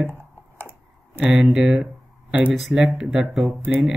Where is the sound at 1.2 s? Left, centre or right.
Centre.